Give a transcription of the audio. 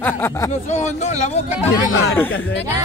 Los ojos no, la boca también.